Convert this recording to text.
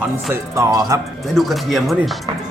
อนสึต่อครับ และดูกระเทียมเขานี่